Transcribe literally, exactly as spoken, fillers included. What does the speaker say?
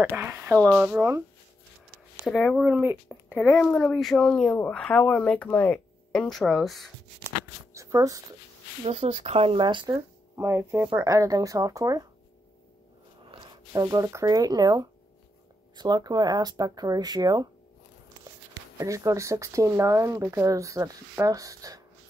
Hello everyone. Today we're gonna be today I'm gonna be showing you how I make my intros. So first, this is KineMaster, my favorite editing software. I go to create new, select my aspect ratio. I just go to sixteen nine because that's best.